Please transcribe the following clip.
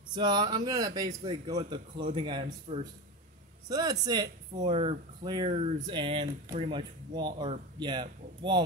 So I'm gonna basically go with the clothing items first. So that's it for Claire's and pretty much Walmart.